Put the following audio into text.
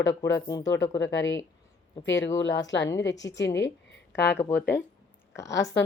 తోటకూర కర్రీ, పెరుగు లాస్ట్లో అన్నీ తెచ్చిచ్చింది. కాకపోతే కాస్త.